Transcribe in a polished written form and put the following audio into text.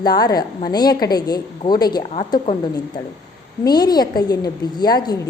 ಲಾರ ಮನೆಯ ಕಡೆಗೆ ಗೋಡೆಗೆ ಆತುಕೊಂಡು ನಿಂತಳು. ಮೇರಿಯ ಕೈಯನ್ನು ಬಿಗಿಯಾಗಿ.